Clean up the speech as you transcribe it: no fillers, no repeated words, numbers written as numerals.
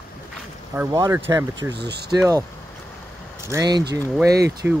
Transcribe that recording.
Our water temperatures are still ranging way too